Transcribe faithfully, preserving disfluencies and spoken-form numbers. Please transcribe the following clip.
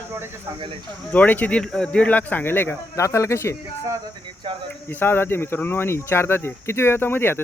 जोड्याचे सांगायला. जोड्याचे दीड दीड लाख सांगायला आहे का? दाताला कशी आहे? एक सहा जाते आणि एक चार जाते. ही सहा दाते मित्रांनो आणि ही चार दाते. किती वेळामध्ये आता?